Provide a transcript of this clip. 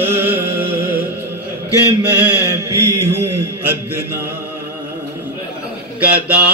कि मैं भी हूँ अदना गदा।